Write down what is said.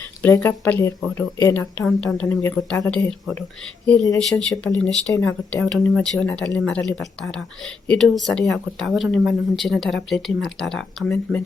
ಬ್ರೇಕಪ್ಪಲ್ಲಿ ಇರ್ಬೋದು. ಏನಾಗ್ತಾ ಉಂಟು ಅಂತ ನಿಮಗೆ ಗೊತ್ತಾಗದೇ ಇರ್ಬೋದು. ಈ ರಿಲೇಷನ್ಶಿಪ್ಪಲ್ಲಿ ನೆಕ್ಸ್ಟ್ ಏನಾಗುತ್ತೆ? ಅವರು ನಿಮ್ಮ ಜೀವನದಲ್ಲಿ ಮರಳಿ ಬರ್ತಾರಾ? ಇದು ಸರಿಯಾಗುತ್ತಾ? ಅವರು ನಿಮ್ಮನ್ನು ಮುಂಚಿನ ಥರ ಪ್ರೀತಿ ಮಾಡ್ತಾರಾ? ಕಮೆಂಟ್ಮೆಂಟ್.